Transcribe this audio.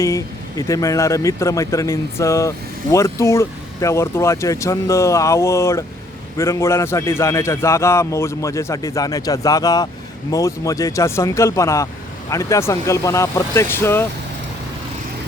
इथे मिळणारं मित्रमैत्रिणींचं वर्तुळ, त्या वर्तुळाचे छंद, आवड, विरंगुळ्यासाठी जाण्याच्या जागा, मौज मजेसाठी जाण्याच्या जागा, मौज मजेच्या संकल्पना आणि त्या संकल्पना प्रत्यक्ष.